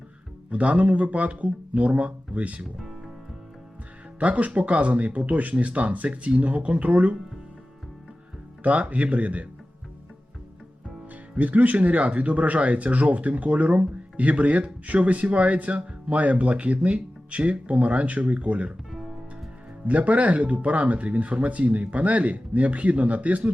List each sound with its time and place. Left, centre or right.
0.5 s speech: right
4.2 s speech: right
8.6 s speech: right
11.1 s speech: right
19.9 s speech: right